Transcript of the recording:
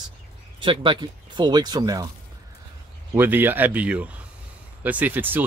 Check back 4 weeks from now with the Abiu. Let's see if it's still